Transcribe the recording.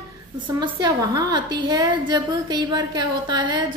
समस्या वहां आती है जब कई बार क्या होता है,